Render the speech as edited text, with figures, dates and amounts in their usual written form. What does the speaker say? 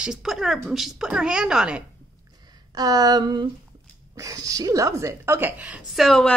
She's putting her hand on it. She loves it. Okay, so.